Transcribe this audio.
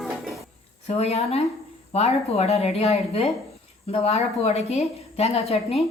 சுவையான வாழைப்பூ வடை ரெடி ஆகிடுது. இந்த வாழைப்பூ வடைக்கு தேங்காய் சட்னி.